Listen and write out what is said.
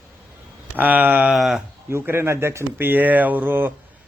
Ukraine ಅಧ್ಯಕ್ಷನ PA ಅವರು.